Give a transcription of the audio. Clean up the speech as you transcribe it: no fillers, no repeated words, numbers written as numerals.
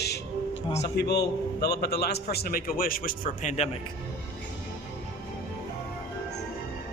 Some people, but the last person to make a wish wished for a pandemic.